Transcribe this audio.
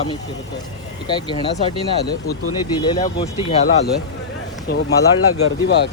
आम्ही फिरतोय, ती काय घेण्यासाठी नाही आलोय, उतूने दिलेल्या गोष्टी घ्यायला आलोय. सो मलाडला गर्दी बघा.